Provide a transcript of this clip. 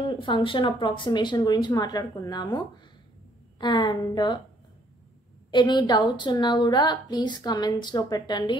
Function approximation గురించి మాట్లాడుకుందాము. And any doubts ఉన్నా కూడా ప్లీజ్ కమెంట్స్లో పెట్టండి.